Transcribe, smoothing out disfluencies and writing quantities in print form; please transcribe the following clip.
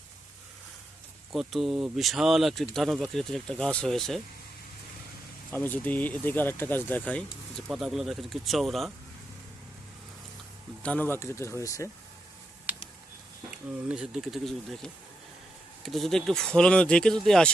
কত বিশাল আকৃতি, দানব আকৃতির একটা গাছ হয়েছে। আমি যদি এদিকে আর একটা গাছ দেখাই, যে পাতাগুলো দেখেন কি চওড়া, দানব আকৃতির হয়েছে। নিচের দিকে থেকে যদি দেখি, কিন্তু যদি একটু ফলনের দিকে যদি আসি।